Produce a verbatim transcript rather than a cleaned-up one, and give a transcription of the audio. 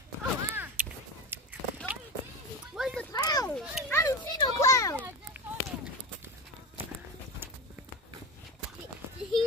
Oh. Where's the clown? I don't see no clown. He